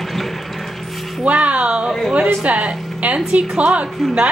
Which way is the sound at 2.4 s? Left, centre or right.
Right.